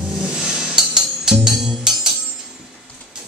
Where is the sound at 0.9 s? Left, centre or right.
Centre.